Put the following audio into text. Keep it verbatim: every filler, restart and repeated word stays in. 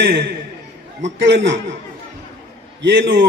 ಮಕ್ಕಳನ್ನ ಏನು.